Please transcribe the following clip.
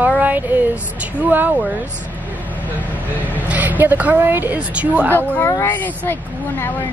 Car ride is 2 hours. Yeah, the car ride is 2 hours. The car ride is like 1 hour.